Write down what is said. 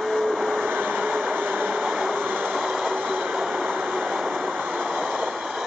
(no speech)